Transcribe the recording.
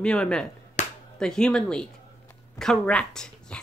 Mirror Man. The Human League. Correct. Yes.